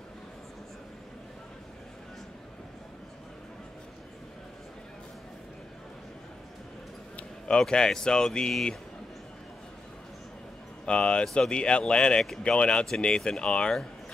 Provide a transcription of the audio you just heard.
Okay, so the Atlantic going out to Nathan R.